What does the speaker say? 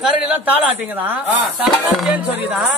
கரடி எல்லாம் தாளாட்டிங்க தான், தேன் சொல்லிதான்.